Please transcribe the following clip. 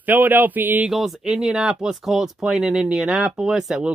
Philadelphia Eagles, Indianapolis Colts playing in Indianapolis at